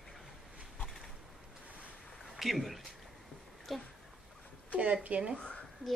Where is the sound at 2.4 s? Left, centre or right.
Centre.